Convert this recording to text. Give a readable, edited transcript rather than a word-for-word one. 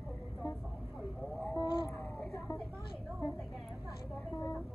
佢會再爽脆。你就咁食當然都好食嘅，咁但係你個冰水浸。